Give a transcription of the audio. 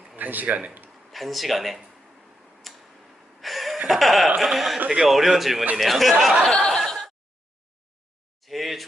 단시간에. 단시간에. 되게 어려운 질문이네요. 제일